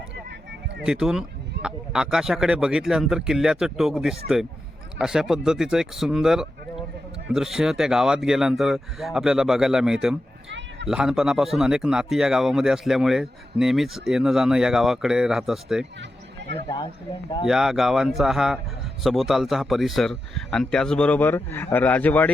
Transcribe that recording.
तिथून आकाशाकडे बघितल्यानंतर किल्ल्याचं टोक दिसतंय. अशा पद्धतीचं एक सुंदर दृश्य त्या गावात गेल्यानंतर आपल्याला बघायला मिळतं. लहानपणापासून अनेक नाती या गावामध्ये असल्यामुळे नेहमीच येणं जाणं या गावाकडे राहत असते. या गावांचा हा सभोवतालचा हा परिसर आणि त्याचबरोबर राजवाडी.